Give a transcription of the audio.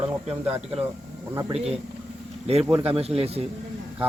138 article ఉన్నప్పటికీ లేనిపోని కమిషన్లు వేసి.